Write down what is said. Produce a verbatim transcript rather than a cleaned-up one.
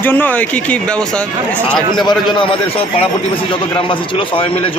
জন্য কি কি ব্যবস্থা? আগুন নেভানোর জন্য আমাদের সব পাড়া প্রতিবেশী যত গ্রামবাসী ছিল সবাই মিলে।